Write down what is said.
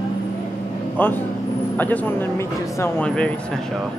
Also, I just wanted to meet you someone very special.